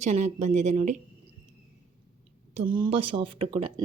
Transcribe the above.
ಚೆನ್ನಾಗಿ ಬಂದಿದೆ ನೋಡಿ, ತುಂಬ ಸಾಫ್ಟು ಕೂಡ.